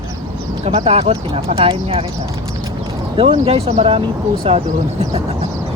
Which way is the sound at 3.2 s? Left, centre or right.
Centre.